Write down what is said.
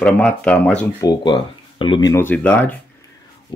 Para matar mais um pouco a luminosidade.